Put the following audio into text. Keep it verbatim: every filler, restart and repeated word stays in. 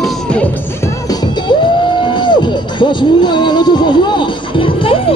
Saw shangun nga ya, law jaw saw shangun.